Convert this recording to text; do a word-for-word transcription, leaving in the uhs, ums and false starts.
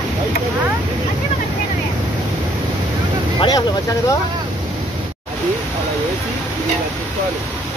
పడే అసలు వచ్చాను. అది అలా వేసి ఇది ఇలా తిప్పాలి.